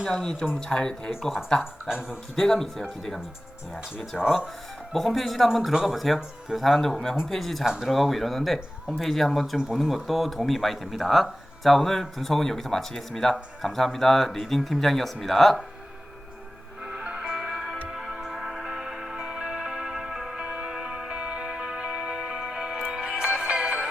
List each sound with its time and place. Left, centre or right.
0.1 s speech: centre
1.9 s speech: centre
2.3 s speech: centre
4.1 s speech: centre
7.6 s speech: centre
7.9 s speech: centre
16.9 s music: right